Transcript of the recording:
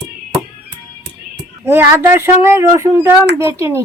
এই আদার সঙ্গে রসুনটা আমি বেটে নিচ্ছি।